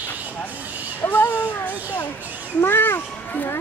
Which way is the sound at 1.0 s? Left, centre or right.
Left.